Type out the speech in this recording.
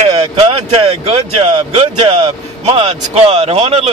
Contact, good job, good job. Mod Squad, Honolulu.